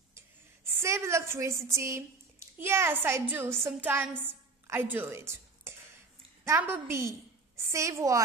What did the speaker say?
Save electricity. Yes, I do. Sometimes I do it. Number B. Save water.